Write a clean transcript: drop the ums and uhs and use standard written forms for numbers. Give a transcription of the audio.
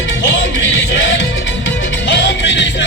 Home Minister, Home Minister.